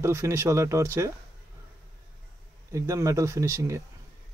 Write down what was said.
Metal finish वाला torch है, एकदम मेटल फिनिशिंग है।